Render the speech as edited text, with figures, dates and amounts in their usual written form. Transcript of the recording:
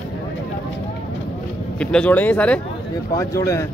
कितने जोड़े हैं ये सारे? ये 5 जोड़े हैं।